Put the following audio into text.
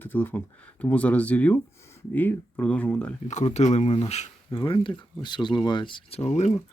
Телефон. Тому зараз зілью і продовжимо далі. Відкрутили ми наш гвинтик, ось все зливається ця олива.